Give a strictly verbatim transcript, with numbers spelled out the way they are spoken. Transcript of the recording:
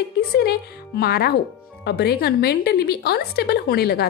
किसी ने मारा हो। अब रेगन मेंटली भी अनस्टेबल होने लगा।